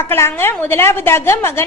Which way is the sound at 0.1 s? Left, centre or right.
Left.